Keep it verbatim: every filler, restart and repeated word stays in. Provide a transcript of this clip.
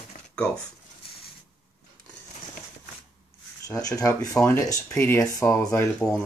Golf. So that should help you find it. It's a P D F file available on.